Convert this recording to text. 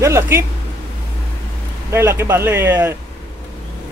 Rất là khít. Đây là cái bản lề.